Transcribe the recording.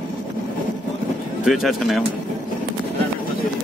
तुझे चार्ज करना है?